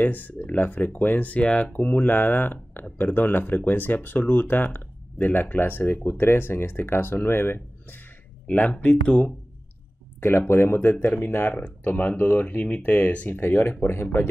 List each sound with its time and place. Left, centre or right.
0.0 s speech: left
8.5 s speech: left
10.2 s speech: left
13.4 s speech: left